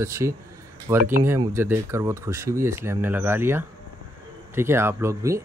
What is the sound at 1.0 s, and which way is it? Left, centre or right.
Speech, right.